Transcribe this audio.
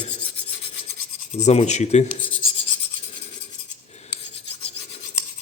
Замочити.